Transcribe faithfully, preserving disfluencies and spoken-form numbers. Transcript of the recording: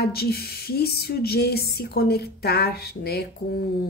Difícil de se conectar, né, com